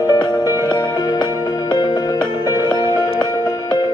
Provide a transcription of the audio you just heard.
(no speech)